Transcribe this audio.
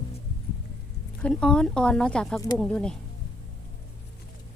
เพิ่นอ่อนๆเนาะจ้ะ ผักบุ้งอยู่นี่